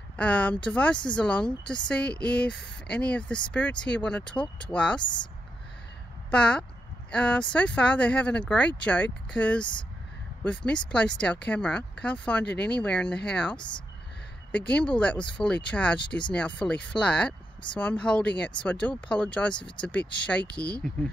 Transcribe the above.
Devices along to see if any of the spirits here want to talk to us. But so far they're having a great joke because we've misplaced our camera, can't find it anywhere in the house. The gimbal that was fully charged is now fully flat, so I'm holding it, so I do apologise if it's a bit shaky.